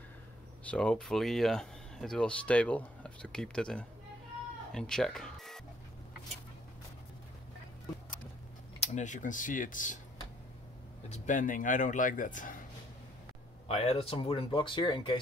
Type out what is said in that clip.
So hopefully it will stable. I have to keep that in check. And as you can see, it's bending. I don't like that. I added some wooden blocks here in case